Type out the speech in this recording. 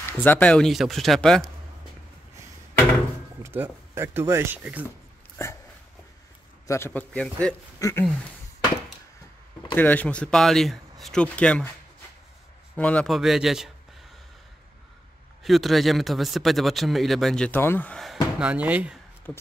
Zapełnić tą przyczepę. Kurde, jak tu wejść? Jak zaczep podpięty. Tyleśmy usypali z czubkiem. Można powiedzieć. Jutro jedziemy to wysypać, zobaczymy, ile będzie ton na niej.